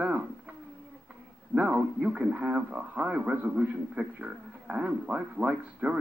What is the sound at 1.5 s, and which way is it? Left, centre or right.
Speech, right.